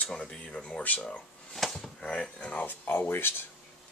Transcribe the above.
It's going to be even more so. All right, and I'll waste.